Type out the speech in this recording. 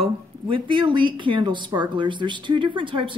With the Elite Candle Sparklers, there's two different types